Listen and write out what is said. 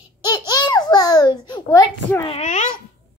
It is Rose. What's that?